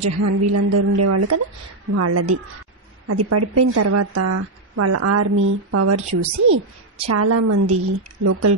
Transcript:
జహాన్ వీళ్ళందరూ ఉండేవాళ్ళు కదా, వాళ్ళది. అది పడిపోయిన తర్వాత వాళ్ళ ఆర్మీ పవర్ చూసి చాలామంది లోకల్.